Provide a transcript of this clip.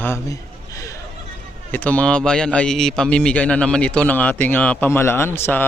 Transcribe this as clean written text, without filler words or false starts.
Grabe. Ito mga bayan ay ipamimigay na naman ito ng ating pamahalaan sa